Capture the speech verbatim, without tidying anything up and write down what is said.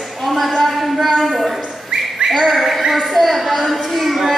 All my black and brown boys. Eric, Jose, Valentin,